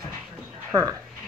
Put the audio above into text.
Huh.